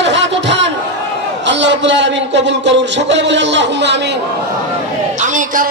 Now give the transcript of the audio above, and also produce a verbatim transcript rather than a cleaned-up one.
হাত উঠান। আল্লাহ রাব্বুল আলামিন কবুল করুন। সকলে বলে আল্লাহুম্মা আমিন। আমি কারো।